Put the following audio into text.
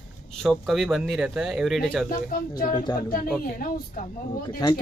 Shop कभी बंद नहीं रहता है, एवरीडे चालू है। कम चालू है। नहीं है ना उसका, वो Okay, thank.